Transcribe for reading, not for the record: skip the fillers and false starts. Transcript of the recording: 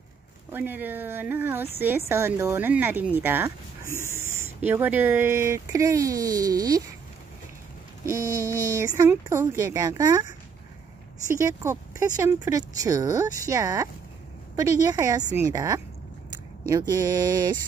오늘은 하우스에서 노는 날입니다. 요거를 트레이 이 상토에다가 시계꽃 passion fruits 씨앗 뿌리게 하였습니다. 요게.